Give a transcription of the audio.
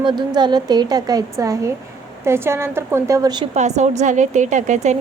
मधून झालं ते टाकायचं आहे. त्याच्यानंतर कोणत्या वर्षी पासआउट झाले ते टाकायचं आहे. आणि.